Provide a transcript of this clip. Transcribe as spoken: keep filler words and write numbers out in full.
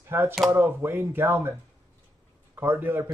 Patch auto of Wayne Gallman. Card dealer.